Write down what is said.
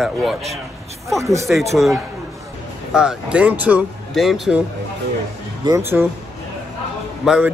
Watch. Just fucking stay tuned. All right, game two. Game two. Game two. My